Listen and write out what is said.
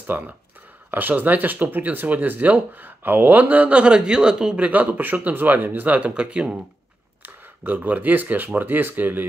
А что, знаете, что Путин сегодня сделал? А он наградил эту бригаду почетным званием. Не знаю там каким, гвардейское, шмардейское или